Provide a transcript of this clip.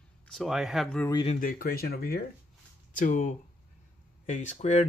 So I have rewritten the equation over here, 2a squared.